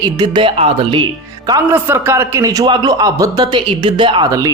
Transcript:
ಇದ್ದಿದ್ದೇ ಆದಲ್ಲಿ, ಕಾಂಗ್ರೆಸ್ ಸರ್ಕಾರಕ್ಕೆ ನಿಜವಾಗ್ಲೂ ಆ ಬದ್ಧತೆ ಇದ್ದಿದ್ದೇ ಆದಲ್ಲಿ.